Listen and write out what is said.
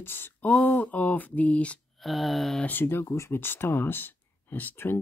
All of these Sudokus with stars has